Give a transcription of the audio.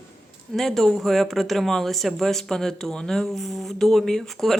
Недовго я протрималася без панетоне в домі, в квартирі.